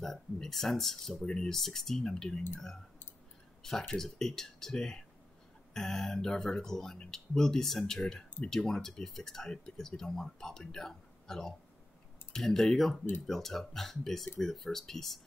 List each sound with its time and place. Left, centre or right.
0.0 s speech: centre
1.2 s speech: centre
1.6 s speech: centre
3.6 s speech: centre